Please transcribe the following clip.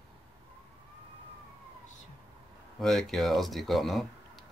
وهيك يا أصدقائنا.